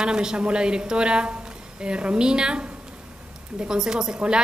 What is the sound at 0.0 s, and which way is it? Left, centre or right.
A woman's voice, centre.